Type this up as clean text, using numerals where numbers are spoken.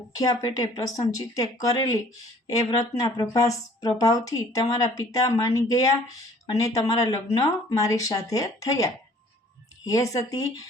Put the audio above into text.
ભૂખ્યા પેટે પ્રસન્ન ચિત્તે કરેલી એ વ્રતના પ્રભાવથી તમારા પિતા માની ગયા અને તમારા લગ્ન મારી સાથે થયા. હે સતી!